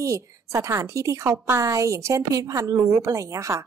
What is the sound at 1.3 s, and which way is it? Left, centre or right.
Speech, right.